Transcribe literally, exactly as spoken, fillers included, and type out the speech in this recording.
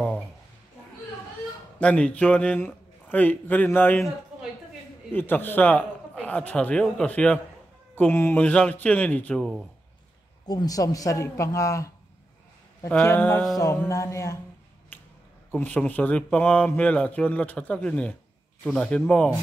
Ani chuanin hei ka rin naiin i taksa a tha riau ka hria kum engzat chiang nge ni chu. Kum sawmsarih panga Pathian malsawmna nia. Kum sawmsarih panga hmelah chuan la tha tak i ni tunah hian maw.